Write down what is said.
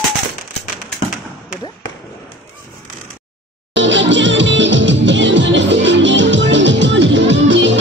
ఏంటి?